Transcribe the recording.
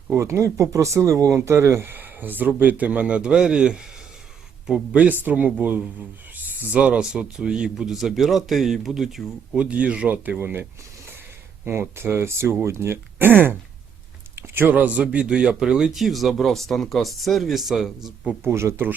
От, ну і попросили волонтери зробити мене двері по-бистрому, бо зараз от їх будуть забирати і будуть од'їжджати вони. От, сьогодні. Вчора з обіду я прилетів, забрав станка з сервіса, попозже.